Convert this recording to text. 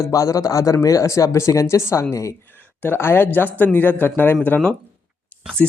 बाजारात आधार मिळेल असे अभ्यासकांचे सांगणे आहे. तर आयात जास्त, निर्यात घटणार आहे मित्रांनो.